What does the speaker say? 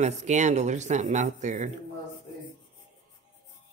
Of scandal or something out there. It must be.